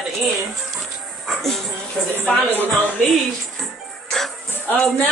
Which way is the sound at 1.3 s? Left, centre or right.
Centre.